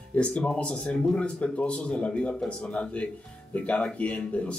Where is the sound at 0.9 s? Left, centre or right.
Centre.